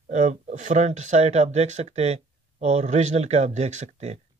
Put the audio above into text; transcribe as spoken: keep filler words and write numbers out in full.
Front side आप देख सकते हैं और ओरिजिनल का आप देख सकते हैं।